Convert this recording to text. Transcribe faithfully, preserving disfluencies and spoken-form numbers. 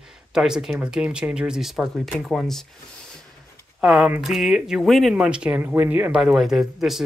dice that came with Game Changers, these sparkly pink ones. Um, the you win in Munchkin when you, and by the way, the, this